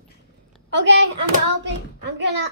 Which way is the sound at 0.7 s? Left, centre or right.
Right.